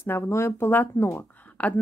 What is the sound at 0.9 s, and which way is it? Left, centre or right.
Speech, left.